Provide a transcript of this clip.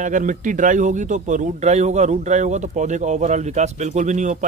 अगर मिट्टी ड्राई होगी तो रूट ड्राई होगा, रूट ड्राई होगा तो पौधे का ओवरऑल विकास बिल्कुल भी नहीं हो पाएगा।